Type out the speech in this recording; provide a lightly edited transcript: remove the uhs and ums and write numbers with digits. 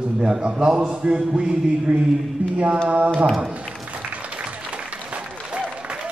Applaus für Queen Bee Green, Pia Reich.